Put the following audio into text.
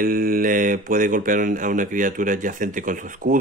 Él puede golpear a una criatura adyacente con su escudo.